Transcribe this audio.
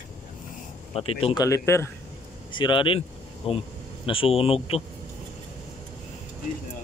Pati itong caliper, sira din. Nasunog to.